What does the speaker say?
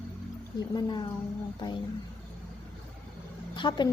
บีบมะนาวลงไปนะ ถ้าเป็น